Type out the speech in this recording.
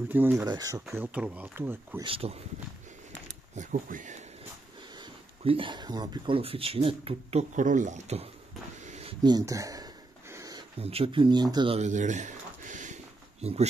L'ultimo ingresso che ho trovato è questo, ecco qui. Qui una piccola officina, è tutto crollato, niente, non c'è più niente da vedere in questo.